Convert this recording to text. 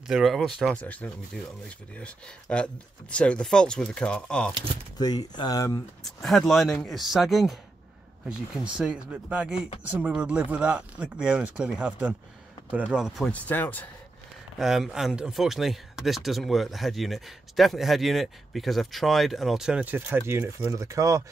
I will start actually, don't let me do that on these videos. So the faults with the car are the headlining is sagging. As you can see, it's a bit baggy. Somebody would live with that. The owners clearly have done, but I'd rather point it out. And unfortunately, this doesn't work, the head unit. It's definitely a head unit because I've tried an alternative head unit from another car.